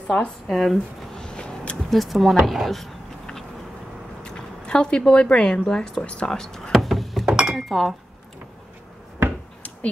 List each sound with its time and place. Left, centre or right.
0.5 s speech: centre
1.1 s a sound: centre
1.9 s speech: centre
4.2 s zipper: centre
5.7 s speech: centre
7.2 s clink: centre
7.5 s speech: centre